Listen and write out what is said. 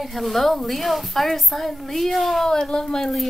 Hello, Leo, fire sign Leo. I love my Leo.